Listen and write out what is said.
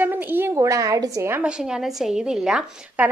Vitamin ഇയും കൂടെ add ചെയ്യാം, പക്ഷെ ഞാനത് ചെയ്തില്ല. കാരണം